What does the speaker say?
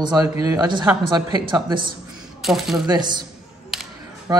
Eye glue. I just happens I picked up this bottle of this.